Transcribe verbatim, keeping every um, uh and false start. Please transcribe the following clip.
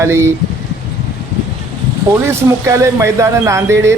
आली. पोलीस मुख्यालय मैदान, नांदेड.